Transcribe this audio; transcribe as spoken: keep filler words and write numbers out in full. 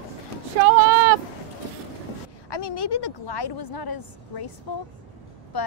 Show off! I mean, maybe the glide was not as graceful, but.